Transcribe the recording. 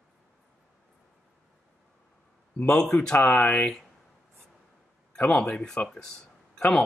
Mokuti. Come on, baby, focus. Come on,